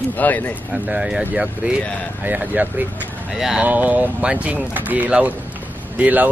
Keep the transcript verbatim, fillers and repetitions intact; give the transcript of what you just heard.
Oh, ini. Ada Ayah Haji Akri, Ya. Ayah Haji Akri. Ayah. Mau mancing di laut. Di laut.